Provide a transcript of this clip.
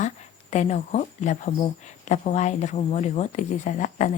သဲနော်ကို လက်ဖမိုး လက်ဖဝါး လက်ဖမိုးတွေကို သေသေချာချာ သန့်သ